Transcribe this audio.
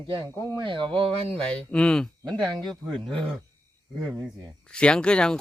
แจ้งกงไม้ก็บ่หวั่นไหว มันดังอยู่พื้น เออ เออ จังซี่ เสียงคือจั่ง